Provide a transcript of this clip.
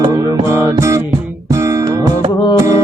মাঝি খবর।